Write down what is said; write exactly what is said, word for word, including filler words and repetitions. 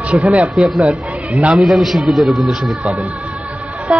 সেখানে আপনি আপনার নামি দামি শিল্পীদের রবীন্দ্রসঙ্গীত পাবেন।